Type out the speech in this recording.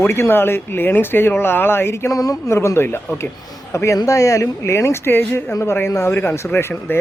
ഓടിക്കുന്ന ആൾ ലേണിംഗ് സ്റ്റേജിലുള്ള ആളായിരിക്കണമെന്നും നിർബന്ധമില്ല. ഓക്കെ, അപ്പോൾ എന്തായാലും ലേണിംഗ് സ്റ്റേജ് എന്ന് പറയുന്ന ആ ഒരു കൺസിഡറേഷൻ.